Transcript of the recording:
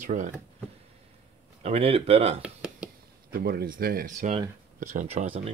Through it. And we need it better than what it is there, so let's go and try something.